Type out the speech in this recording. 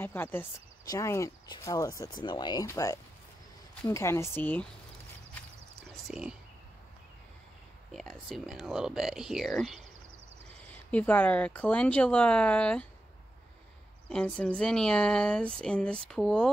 I've got this giant trellis that's in the way, but you can kind of see. Let's see. Yeah, zoom in a little bit here. We've got our calendula and some zinnias in this pool.